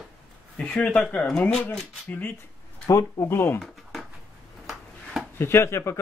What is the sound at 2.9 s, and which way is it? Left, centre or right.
Speech, left.